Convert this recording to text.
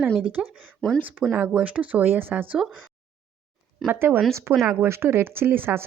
ನಾನು ಇದಕ್ಕೆ 1 ಸ್ಪೂನ್ ಆಗುವಷ್ಟು ಸೋಯಾ ಸಾಸು ಮತ್ತು 1 ಸ್ಪೂನ್ ಆಗುವಷ್ಟು red chilli sauce.